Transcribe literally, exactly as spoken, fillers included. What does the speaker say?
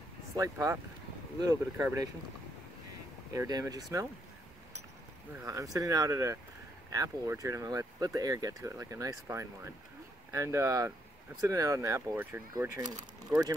Slight pop, a little bit of carbonation, air damage you smell. Uh, I'm sitting out at an apple orchard. I'm gonna let, let the air get to it like a nice fine wine. And uh, I'm sitting out at an apple orchard, gorging, gorging.